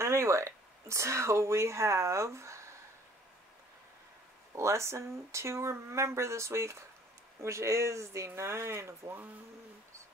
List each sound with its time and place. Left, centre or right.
0.0 s speech: right
4.6 s speech: right